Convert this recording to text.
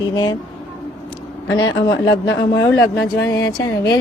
અને અમારું લગ્ન જીવન અહીંયા છે ને.